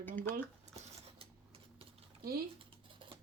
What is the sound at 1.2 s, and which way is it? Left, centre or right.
Typewriter, right.